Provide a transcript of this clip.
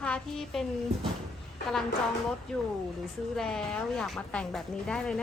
ค้าที่เป็น กำลังจองรถอยู่หรือซื้อแล้วอยากมาแต่งแบบนี้ได้เลยนะ